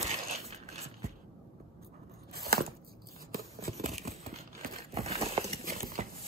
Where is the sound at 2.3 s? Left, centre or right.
Right.